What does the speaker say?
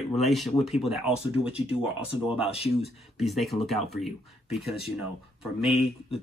Relationship with people that also do what you do or also know about shoes, because they can look out for you. Because, you know, for me,